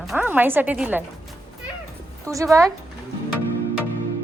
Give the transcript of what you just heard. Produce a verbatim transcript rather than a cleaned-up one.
हा, माईसाठी दिलाय. तुझी बॅग.